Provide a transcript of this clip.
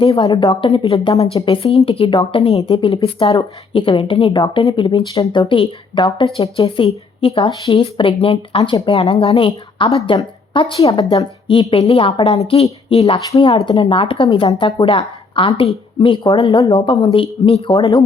వాళ్ళు డాక్టర్ని పిలుద్దామని చెప్పేసి ఇంటికి డాక్టర్ని అయితే పిలిపిస్తారు. ఇక వెంటనే డాక్టర్ని పిలిపించడంతో డాక్టర్ చెక్ చేసి ఇక she pregnant అని చెప్పి అనగానే అబద్ధం, పచ్చి అబద్ధం, ఈ పెళ్లి ఆపడానికి ఈ లక్ష్మి ఆడుతున్న నాటకం ఇదంతా కూడా. ఆంటీ, మీ కోడల్లో లోపం ఉంది, మీ కోడలు.